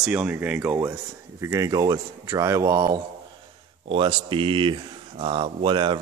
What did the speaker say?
Ceiling you're going to go with. If you're going to go with drywall, OSB, whatever.